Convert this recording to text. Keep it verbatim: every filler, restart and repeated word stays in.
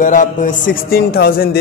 अगर आप sixteen thousand.